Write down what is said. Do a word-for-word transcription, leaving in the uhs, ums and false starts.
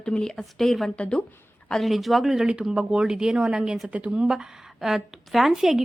Milli ಅಷ್ಟೇ ಇರುವಂಥದ್ದು. ಆದರೆ ನಿಜವಾಗ್ಲೂ ಇದರಲ್ಲಿ ತುಂಬ ಗೋಲ್ಡ್ ಇದೇನೋ ಅನ್ನಂಗೆ ಅನ್ಸುತ್ತೆ. ತುಂಬ ಫ್ಯಾನ್ಸಿಯಾಗಿ.